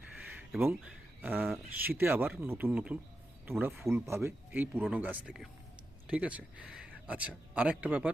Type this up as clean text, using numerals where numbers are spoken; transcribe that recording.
এবং শীতে আবার নতুন নতুন তোমরা ফুল পাবে এই পুরনো গাছ থেকে, ঠিক আছে। আচ্ছা, আর একটা ব্যাপার।